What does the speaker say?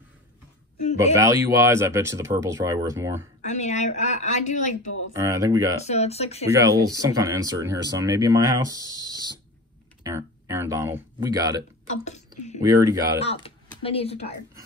But value-wise, I bet you the purple's probably worth more. I mean, I do like both. All right, I think we got... So it's like we got a little some kind of insert in here, some maybe in my house. Aaron Donald. We got it. Up. We already got it. Up. But he's retired.